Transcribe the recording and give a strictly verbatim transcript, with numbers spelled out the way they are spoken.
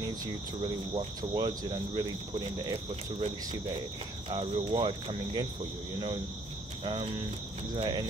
Needs you to really work towards it and really put in the effort to really see the uh, reward coming in for you, you know. Um, is there any